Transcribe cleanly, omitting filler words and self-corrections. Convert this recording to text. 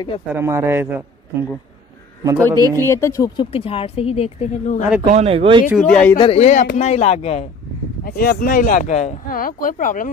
क्या शर्म आ रहा है ऐसा तुमको? मतलब कोई देख लिए तो छुप छुप के झाड़ से ही देखते हैं लोग। अरे कौन है कोई चूतिया इधर? ये अपना इलाका है, ये अपना इलाका है। हाँ कोई प्रॉब्लम।